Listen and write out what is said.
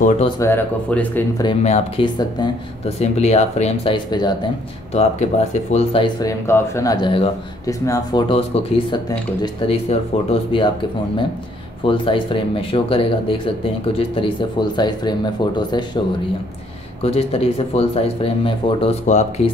Photos वगैरह को full screen frame में आप खींच सकते हैं। तो सिंपली आप फ्रेम साइज़ पे जाते हैं तो आपके पास ये full size frame का ऑप्शन आ जाएगा, जिसमें आप फ़ोटोज़ को खींच सकते हैं कुछ इस तरीके से, और फ़ोटोज़ भी आपके फ़ोन में full size frame में शो करेगा। देख सकते हैं कुछ इस तरीके से full size frame में फ़ोटो से शो हो रही है। कुछ इस तरीके से full size frame में फ़ोटोज़ को आप खींच।